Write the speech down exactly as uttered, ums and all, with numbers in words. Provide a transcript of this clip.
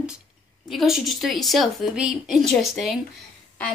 You guys should just do it yourself. It would be interesting.